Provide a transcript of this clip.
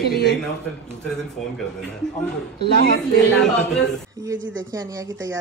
के लिए। ना, फिर दूसरे दिन फोन कर देना। ये जी देखिए अनिया की तैयारी।